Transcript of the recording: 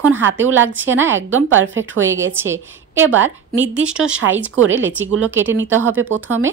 এখন হাতেও লাগছে না, একদম পারফেক্ট হয়ে গেছে। এবার নির্দিষ্ট সাইজ করে লেচিগুলো কেটে নিতে হবে প্রথমে।